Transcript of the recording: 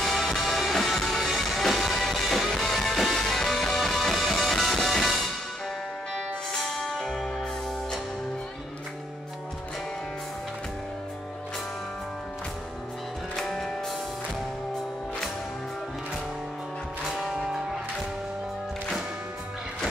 (no speech)